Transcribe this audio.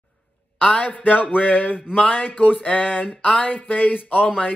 I've dealt with my ghosts and I face all my